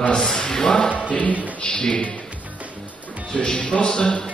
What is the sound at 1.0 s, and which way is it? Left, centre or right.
Choir, left.